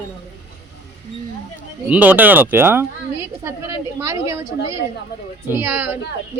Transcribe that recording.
రెండు ఒకటే కాడ వస్తాయా? నీకు సత్యనారాయణ మామికి ఏమొచ్చింది? మీ.